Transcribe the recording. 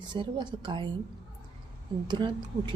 सर्व सकाळी अंथरुणातून उठल्या.